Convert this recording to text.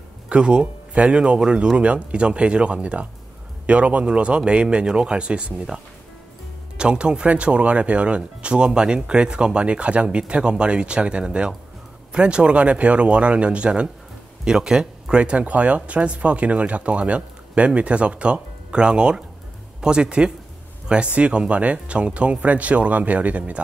그 후 Value knob를 누르면 이전 페이지로 갑니다. 여러 번 눌러서 메인 메뉴로 갈 수 있습니다. 정통 French 오르간의 배열은 주건반인 Great 건반이 가장 밑에 건반에 위치하게 되는데요. French 오르간의 배열을 원하는 연주자는 이렇게 Great and Choir Transfer 기능을 작동하면 맨 밑에서부터 Grand Orgue, Positif, Récit 건반의 정통 French 오르간 배열이 됩니다.